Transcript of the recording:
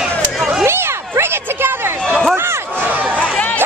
Mia, bring it together. Punch.